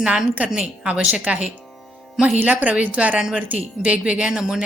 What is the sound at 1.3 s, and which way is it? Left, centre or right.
Speech, right.